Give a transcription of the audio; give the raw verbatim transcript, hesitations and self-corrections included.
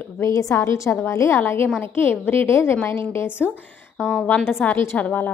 వెయ్యి సార్లు చదవాలి. అలాగే మనకి everyday remaining days వంద సార్లు చదవాలి.